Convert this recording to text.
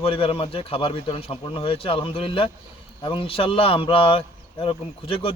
পরিবারের মাঝে খাবার বিতরণ সম্পূর্ণ হয়েছে আলহামদুলিল্লাহ। এবং ইনশাল্লাহ আমরা এরকম খুঁজে।